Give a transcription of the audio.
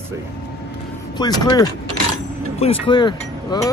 See. Please clear. Please clear.